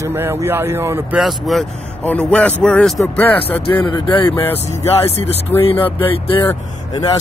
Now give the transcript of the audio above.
Man, we out here on the best, on the West where it's the best at the end of the day, man. So you guys see the screen update there, and that's